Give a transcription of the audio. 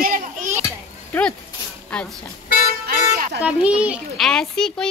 Truth. अच्छा, कभी ऐसी कोई।